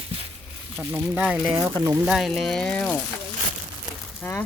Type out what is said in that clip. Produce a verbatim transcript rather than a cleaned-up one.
ขนมได้แล้วขนมได้แล้ว ฮะ